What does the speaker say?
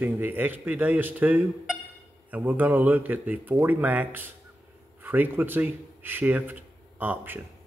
The Xpdeus 2, and we're going to look at the 40 max frequency shift option.